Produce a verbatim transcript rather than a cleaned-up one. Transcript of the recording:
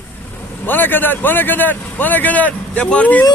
Bana kadar, bana kadar, bana kadar. Depar değil.